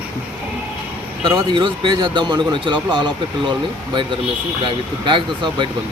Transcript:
తర్వాత ఈరోజు పే చేద్దాం అనుకుని వచ్చే లోపల ఆ లోపల పిల్లల్ని బయట తరిమేసి బ్యాగ్తో సహా బయట పంపించారు.